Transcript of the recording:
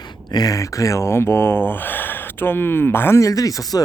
예, 그래요. 뭐 좀 많은 일들이 있었어요.